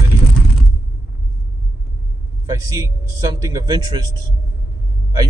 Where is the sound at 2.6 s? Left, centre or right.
Centre.